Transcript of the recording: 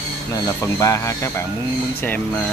Này là phần 3 ha, các bạn muốn xem.